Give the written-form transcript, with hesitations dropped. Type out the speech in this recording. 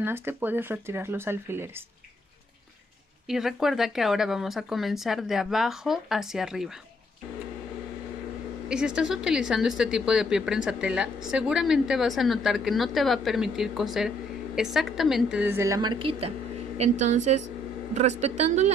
Puedes retirar los alfileres. Y recuerda que ahora vamos a comenzar de abajo hacia arriba. Y si estás utilizando este tipo de pie prensatela, seguramente vas a notar que no te va a permitir coser exactamente desde la marquita. Entonces, respetando la